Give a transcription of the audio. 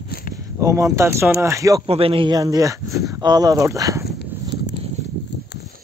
O mantar sonra yok mu beni yiyen diye ağlar orada.